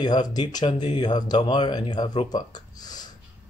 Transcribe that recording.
You have Deepchandi, you have Damar, and you have Rupak.